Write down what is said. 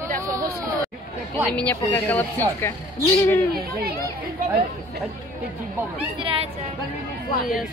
И на меня покакала птичка.